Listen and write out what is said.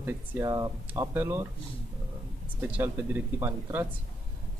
Protecția apelor, special pe directiva nitrați.